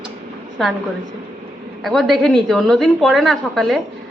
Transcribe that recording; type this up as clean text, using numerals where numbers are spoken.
স্নান করেছে, একবার দেখে নিয়েছে, অন্যদিন পরে না সকালে।